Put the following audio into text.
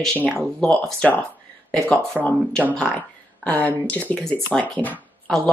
Finishing it, a lot of stuff they've got from Jompie, just because it's like, you know, a lot.